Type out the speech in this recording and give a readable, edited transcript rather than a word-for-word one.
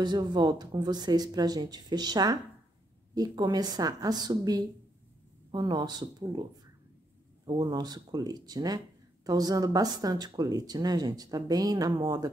Depois eu volto com vocês pra gente fechar e começar a subir o nosso pullover, ou o nosso colete, né? Tá usando bastante colete, né, gente? Tá bem na moda.